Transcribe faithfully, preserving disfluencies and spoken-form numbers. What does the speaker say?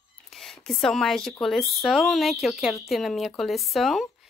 Que são mais de coleção, né? Que eu quero ter na minha coleção.